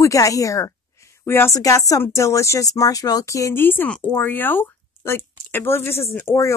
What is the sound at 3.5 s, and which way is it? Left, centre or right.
Speech, left.